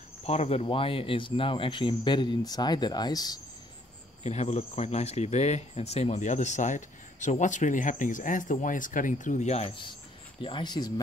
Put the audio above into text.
Part of that wire is now actually embedded inside that ice. You can have a look quite nicely there, and same on the other side. So what's really happening is as the wire is cutting through the ice, the ice is